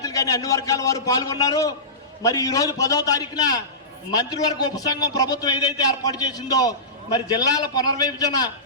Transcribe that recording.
కానీ అన్ని వర్గాల వారు పాల్గొన్నారు. మరి ఈ రోజు 10వ తారీఖున మంత్రివర్గ ఉపసంఘం ప్రభుత్వం ఏదైతే ఏర్పాటు చేసిందో మరి జిల్లాల పునర్విభజన.